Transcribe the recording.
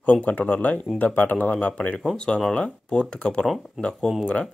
Home கண்ட்ரோலரில் இந்த பேட்டர்னை தான் மேப் பண்ணியிருக்கோம். ஸோ அதனால் போர்ட்டுக்கு அப்புறம் இந்த ஹோம்ங்கிற